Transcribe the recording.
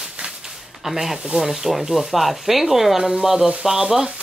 I may have to go in the store and do a five finger on them, mother, father.